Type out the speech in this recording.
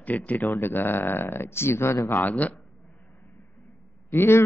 这种这个计算的法子。比。